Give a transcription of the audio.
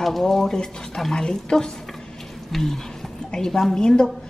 Sabor estos tamalitos. Miren, ahí van viendo.